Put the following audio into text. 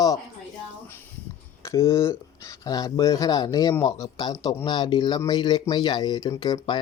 คือขนาดเบอร์ขนาดนี้เหมาะกับการตกหน้าดินและไม่เล็กไม่ใหญ่จนเกินไป